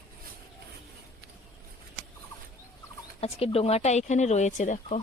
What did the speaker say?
আজকে ডোঙাটা এখানে রয়েছে দেখো।